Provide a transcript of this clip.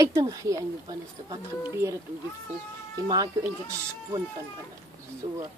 Uiting gee aan jou binneste, wat gebeur het, hoe jy voel. Jy maak jou eintlik skoon van binne. So.